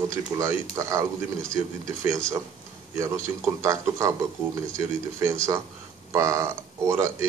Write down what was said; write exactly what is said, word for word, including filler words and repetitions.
Tripulá ta algu di Ministerio di Defensa. Ya nos tin kontakto kaba ku Ministerio di Defensa pa ora.